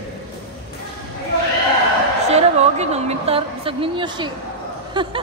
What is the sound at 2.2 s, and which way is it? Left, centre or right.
A woman's voice, right.